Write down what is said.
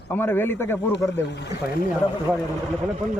અમારે વહેલી તકે પૂરું કરી દેવું. એમની અઠવાડિયાના બદલે ભલે 15.